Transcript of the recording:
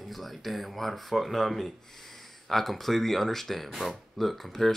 He's like, damn, why the fuck not me? I completely understand, bro. Look, compare.